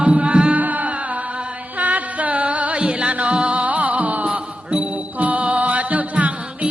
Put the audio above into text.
ทัดเสยละนอลูกคอเจ้าช่างด